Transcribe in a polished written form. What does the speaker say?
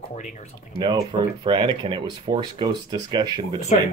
Recording or something. No, for Anakin, it was Force Ghost discussion between